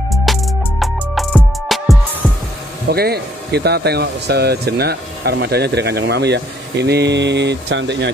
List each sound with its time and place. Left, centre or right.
0.1 s music: centre
2.9 s speech: right